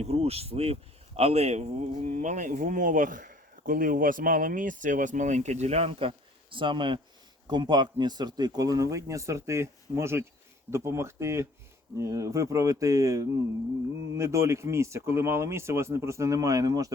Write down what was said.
Груш, слив. Але в умовах, коли у вас мало місця, у вас маленька ділянка, саме компактні сорти, колоновидні сорти можуть допомогти виправити недолік місця. Коли мало місця, у вас просто немає, не можете.